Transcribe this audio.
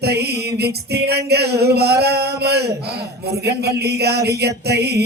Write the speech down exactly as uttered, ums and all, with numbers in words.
விக்ஸ்தினங்கள் வராமல் முருகன் வள்ளி காவியத்தை.